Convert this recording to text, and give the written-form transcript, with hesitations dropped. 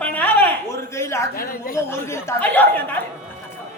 ஒரு கையில ஆக்கிட்டு முருகன், ஒரு கையில தாலி. ஐயோ, என் தாலி.